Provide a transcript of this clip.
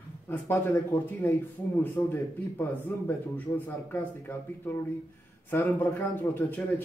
În spatele cortinei, fumul său de pipă, zâmbetul ușor sarcastic al pictorului, s-ar îmbrăca într-o tăcere.